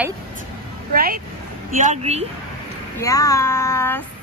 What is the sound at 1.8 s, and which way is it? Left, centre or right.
Speech, centre.